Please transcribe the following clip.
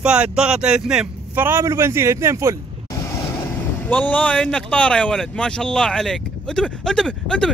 فهد ضغط الاثنين، فرامل وبنزين الاثنين full. والله انك طاره يا ولد، ما شاء الله عليك. انتبه انتبه انتبه.